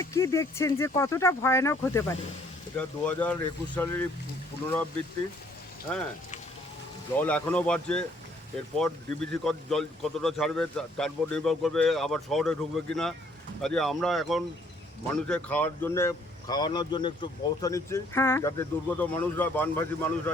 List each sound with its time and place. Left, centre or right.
0.0 s speech: centre
7.2 s speech: centre